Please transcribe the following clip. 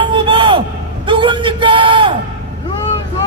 후보 누굽니까?